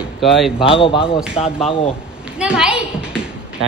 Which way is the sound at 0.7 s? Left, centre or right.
Left.